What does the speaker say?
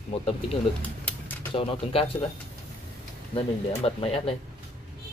Một tấm kính cường lực cho nó cứng cáp trước đã. Đây mình để bật máy ép lên.